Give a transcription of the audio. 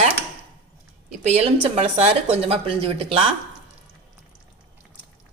இப்போ எலுமிச்சம்பழ சாறு கொஞ்சமாக பிழிஞ்சு விட்டுக்கலாம்.